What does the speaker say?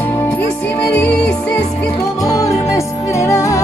Y si me dices que tu amor me esperará.